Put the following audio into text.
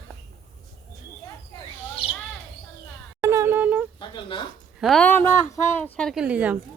না না না, হ্যাঁ, আমরা সার্কেল যাম।